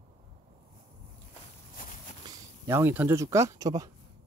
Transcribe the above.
야옹이 던져줄까? 줘봐.